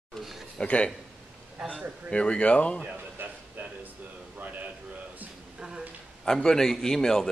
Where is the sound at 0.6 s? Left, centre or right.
Left.